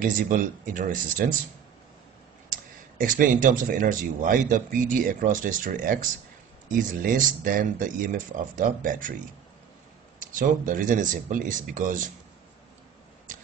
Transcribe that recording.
Negligible internal resistance. Explain in terms of energy why the PD across resistor X is less than the EMF of the battery. So the reason is simple, is because